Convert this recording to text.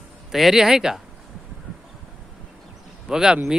तयारी आहे का? बघा, मी.